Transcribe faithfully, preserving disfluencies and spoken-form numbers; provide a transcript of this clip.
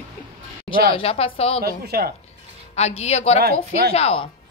Gente, ó, já passando. Pode puxar. A guia agora com o fio vai, vai. Já, ó.